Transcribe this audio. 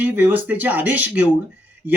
व्यवस्थेचे आदेश घेऊन.